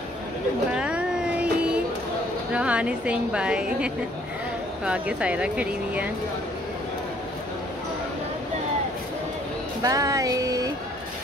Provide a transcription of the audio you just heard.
Bye. Rohan is saying bye. तो आगे सायरा खड़ी हुई है। बाय।